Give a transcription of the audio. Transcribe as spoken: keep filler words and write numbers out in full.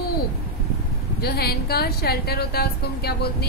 जो हैन का शेल्टर होता है उसको हम क्या बोलते हैं?